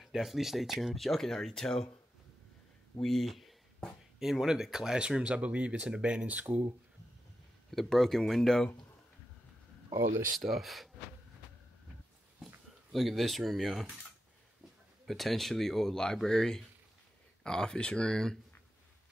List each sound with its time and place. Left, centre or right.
0.0 s speech: centre
3.0 s speech: centre; by 6.4 s right
7.7 s speech: centre
10.3 s speech: centre
12.9 s speech: centre
15.0 s speech: centre